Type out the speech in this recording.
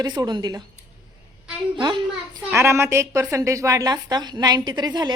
तरी सोडून दिलं. आणि 2 मार्क्स. आरामात 1 पर्सेंटेज वाढला असता, 90 तरी झाले.